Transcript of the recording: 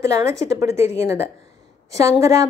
ാണ് ചിട്ടപ്പെടുത്തിയിരിക്കുന്നത്. ശങ്കരാ.